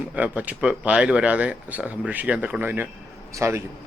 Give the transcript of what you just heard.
പച്ചപ്പ് പായൽ വരാതെ സംരക്ഷിക്കാൻ തക്കവണ്ണം സാധിക്കും.